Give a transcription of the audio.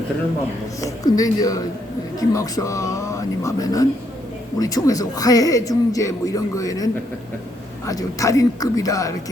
그럴 마음 없고. 근데 이제 김 목사님 하면은 우리 총에서 화해 중재 뭐 이런 거에는 아주 달인급이다 이렇게.